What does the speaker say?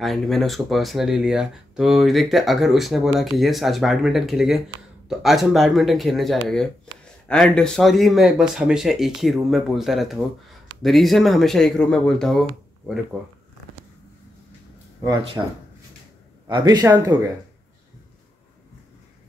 And मैंने उसको personally लिया। तो देखते हैं, अगर उसने बोला कि यस आज बैडमिंटन खेलेंगे तो आज हम बैडमिंटन खेलने जाएंगे। एंड सॉरी, मैं बस हमेशा एक ही रूम में बोलता रहता हूँ। The reason मैं हमेशा एक रूम में बोलता हूँ, वो रुको, वो अच्छा अभी शांत हो गया।